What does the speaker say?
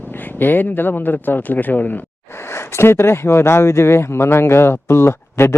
ಏನಿದೆಲ್ಲ ಬಂದಿರ್ತಾರೆ ತಲೆ. ಸ್ನೇಹಿತರೆ, ಇವಾಗ ನಾವಿದ್ದೀವಿ ಮನಾಂಗ ಫುಲ್ ಡೆಡ್.